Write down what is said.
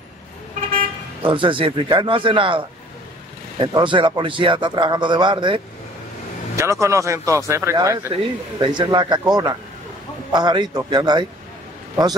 Entonces, si el fiscal no hace nada, entonces la policía está trabajando de barde. Ya lo conocen entonces, es frecuente. Ya, sí, le dicen la cacona, un pajarito que anda ahí. Entonces,